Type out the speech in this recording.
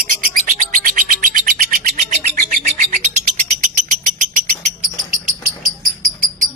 (no speech)